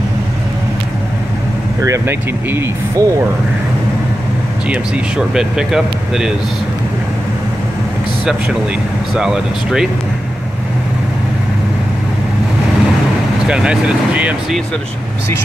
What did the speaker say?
Here we have 1984 GMC short bed pickup that is exceptionally solid and straight. It's kind of nice that it's a GMC instead of C.